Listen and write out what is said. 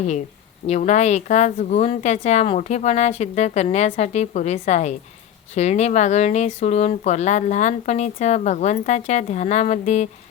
एवढा एकाच गुण त्याचा मोठेपणा सिद्ध करण्यासाठी पुरेसा आहे. खेळणे बागडणे सोडून प्रल्हाद लहानपणीच भगवंताच्या ध्यानामध्ये.